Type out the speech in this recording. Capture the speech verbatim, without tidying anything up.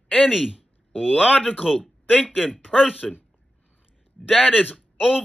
Any logical thinking person, that is over.